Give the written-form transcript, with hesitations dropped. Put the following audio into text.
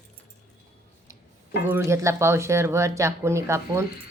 गूळ घेतला पावशेरभर चाकूनी कापून.